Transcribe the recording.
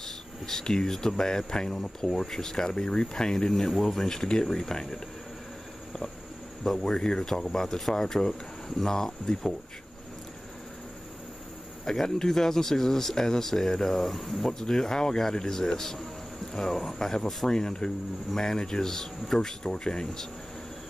Excuse the bad paint on the porch. It's got to be repainted, and it will eventually get repainted. But we're here to talk about this fire truck, not the porch. I got it in 2006, as I said. What to do, how I got it is this. I have a friend who manages grocery store chains.